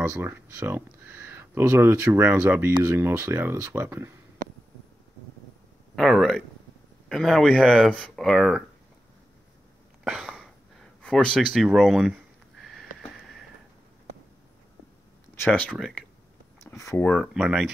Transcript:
Nosler. So those are the two rounds I'll be using mostly out of this weapon. All right, and now we have our 460 Roland chest rig for my